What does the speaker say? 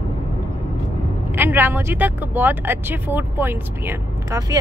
And Ramoji तक बहुत अच्छे फूड पॉइंट्स भी हैं, काफ़ी।